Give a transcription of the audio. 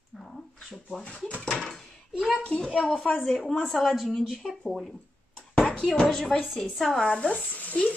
Ó, deixa eu pôr aqui. E aqui eu vou fazer uma saladinha de repolho. Aqui hoje vai ser saladas e